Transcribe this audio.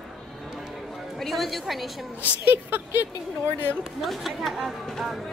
Or do you want to do carnation? She fucking ignored him. No, I got.